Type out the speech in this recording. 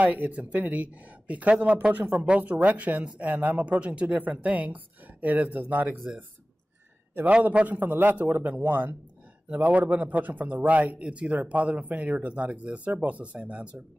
It's infinity. Because I'm approaching from both directions and I'm approaching two different things, it does not exist. If I was approaching from the left, it would have been 1. And if I would have been approaching from the right, it's either a positive infinity or it does not exist. They're both the same answer.